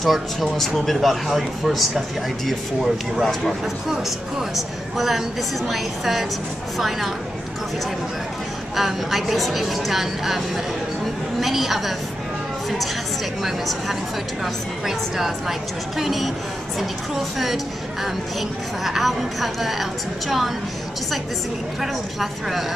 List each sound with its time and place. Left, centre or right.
0.0 s speech: centre
8.7 s speech: centre
18.9 s speech: centre
22.2 s speech: centre